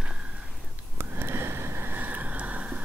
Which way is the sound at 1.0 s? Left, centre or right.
Right.